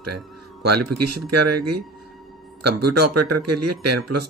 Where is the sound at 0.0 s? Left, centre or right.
Right.